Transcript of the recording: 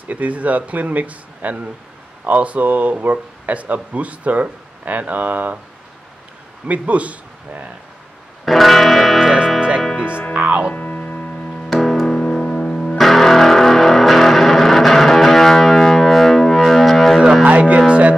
It is a clean mix and also work as a booster and a mid boost. Yeah. Just check this out. This is a high gain set.